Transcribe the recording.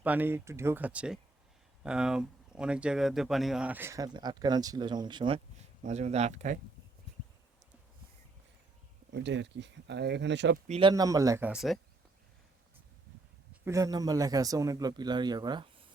পানি একটু ঢেউ খাচ্ছে। অনেক জায়গাতে পানি আটকানো ছিল অনেক সময়, মাঝে মধ্যে আটকায়, ওইটাই আর কি। আর এখানে সব পিলার নাম্বার লেখা আছে, পিলার নাম্বার লেখা আছে, অনেকগুলো পিলার ইয়ে করা।